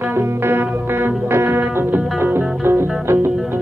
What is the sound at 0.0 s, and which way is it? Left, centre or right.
Music, right.